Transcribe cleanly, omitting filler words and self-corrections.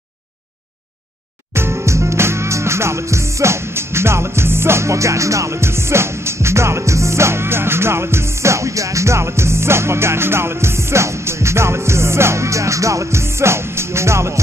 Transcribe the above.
Knowledge of self, knowledge of self, I got knowledge of self, knowledge of self, knowledge of self, knowledge of self, I got knowledge of self, knowledge of self, knowledge of self, knowledge.